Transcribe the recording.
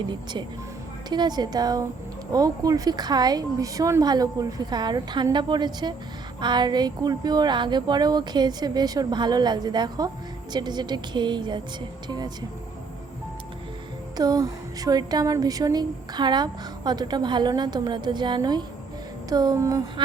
দিচ্ছে, ঠিক আছে। তাও ও কুলফি খায়, ভীষণ ভালো কুলফি খায়। আরও ঠান্ডা পড়েছে, আর এই কুলফি ওর আগে পরেও ও খেয়েছে, বেশ ওর ভালো লাগছে। দেখো চেটে চেটে খেয়েই যাচ্ছে, ঠিক আছে। তো শরীরটা আমার ভীষণই খারাপ, অতটা ভালো না, তোমরা তো জানোই। তো।